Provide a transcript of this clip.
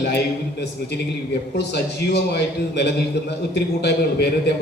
Liveness എന്ന് വെച്ചിട്ടുണ്ടെങ്കിൽ എപ്പോഴും സജീവമായിട്ട് നിലനിൽക്കുന്ന ഒത്തിരി കൂട്ടായ്മകൾ പേരെടുത്ത്.